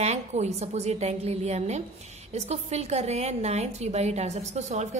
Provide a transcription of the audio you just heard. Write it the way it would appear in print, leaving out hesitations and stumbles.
Tank को ही, suppose ये tank ले लिया हमने, इसको फिल कर रहे हैं 9 3/8 आवर्स। अब इसको सॉल्व।